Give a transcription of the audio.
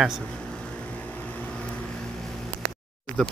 Massive. The